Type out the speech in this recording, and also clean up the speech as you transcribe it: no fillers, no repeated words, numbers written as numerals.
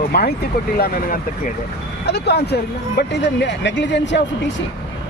ಮಾಹಿತಿ ಕೊಟ್ಟಿಲ್ಲ ನನಗಂತ ಕೇಳಿದೆ. ಅದಕ್ಕೂ ಆನ್ಸರ್ ಇಲ್ಲ. ಬಟ್ ಇದು negligence of DC.